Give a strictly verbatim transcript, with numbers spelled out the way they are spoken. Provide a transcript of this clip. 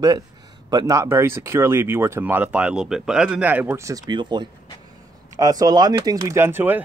Bit, but not very securely if you were to modify a little bit. But other than that, it works just beautifully. Uh, so a lot of new things we've done to it.